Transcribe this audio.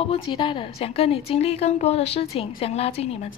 迫不及待的想跟你经历更多的事情，想拉近你们。